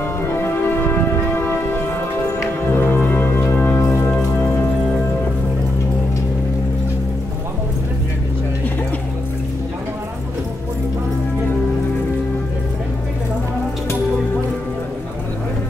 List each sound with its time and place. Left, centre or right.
0.4 s music: left
2.6 s music: left